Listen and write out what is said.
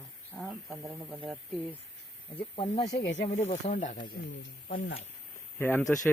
हा, 15 न 15 30, म्हणजे 50 एक ह्याच्यामध्ये बसवून टाकायचे 50. हे आमचं शेत.